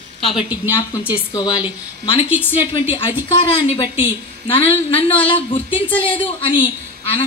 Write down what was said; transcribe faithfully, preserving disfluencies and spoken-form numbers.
కాబట్టి జ్ఞాపకం చేసుకోవాలి, మనకిచ్చినటువంటి అధికారాన్ని బట్టి నన్ను నన్ను అలా గుర్తించలేదు అని అన.